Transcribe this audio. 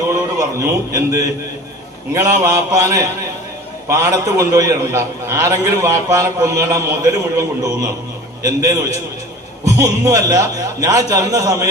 പറഞ്ഞു, എന്ത്, നിങ്ങളാ വാപ്പാനെ പാടത്ത് കൊണ്ടുപോയി ഇടണ്ട, ആരെങ്കിലും വാപ്പാനെ കൊന്നിടാൻ മുതല് മുഴുവൻ കൊണ്ടുപോകുന്നതാണ്. എന്തേന്ന് വെച്ചു? ഒന്നുമല്ല, ഞാൻ ചെന്ന സമയത്ത്.